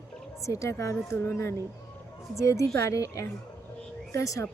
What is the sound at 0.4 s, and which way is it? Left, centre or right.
A woman's voice, left.